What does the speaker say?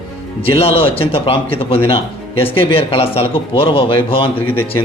జిల్లాలో అత్యంత ప్రాముఖ్యత పొందిన ఎస్కేబీఆర్ కళాశాలకు పూర్వ వైభవాన్ని తిరిగి తెచ్చేందుకు.